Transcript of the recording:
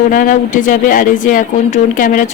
ওনারা উঠে যাবে। আর এই যে এখন ড্রোন ক্যামেরা।